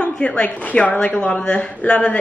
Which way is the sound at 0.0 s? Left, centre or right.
Left.